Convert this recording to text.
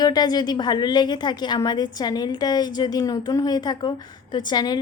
ভিডিওটা যদি ভালো লেগে থাকে, আমাদের চ্যানেলটায় যদি নতুন হয়ে থাকো তো চ্যানেল।